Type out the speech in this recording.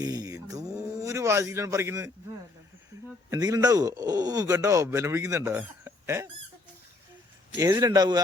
എന്തോ ഒരു വാശിയിലാണ് പറിക്കുന്നത്. എന്തെങ്കിലും ഉണ്ടാവുമോ? ഓ കണ്ടോ, ബലം പിടിക്കുന്നുണ്ടോ? ഏതിലുണ്ടാവുക?